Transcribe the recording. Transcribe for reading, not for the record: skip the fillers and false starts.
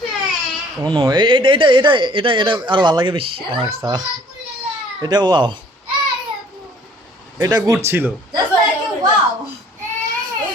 ও no, এটা এটা এটা এটা এটা আরো ভালো লাগে বেশি আমার কাছে। এটা ওয়াও, এটা গুড ছিল। Just like a wow.